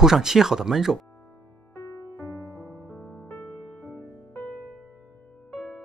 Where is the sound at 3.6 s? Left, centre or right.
Centre.